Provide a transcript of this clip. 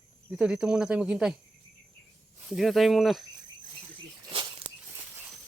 Dito muna tayo maghintay. Hindi na tayo muna.